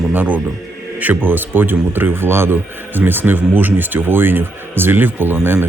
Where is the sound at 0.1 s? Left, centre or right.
Right.